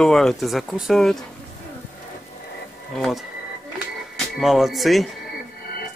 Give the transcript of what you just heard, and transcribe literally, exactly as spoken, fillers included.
И закусывают. Вот. Молодцы.